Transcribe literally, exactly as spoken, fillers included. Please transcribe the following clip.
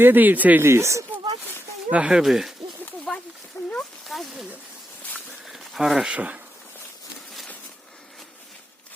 Їдемо в цей ліс. Побачиш На гриби. Якщо побачиш пеньок, скажи. Хорошо.